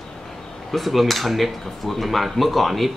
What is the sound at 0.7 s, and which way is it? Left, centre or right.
Speech, centre.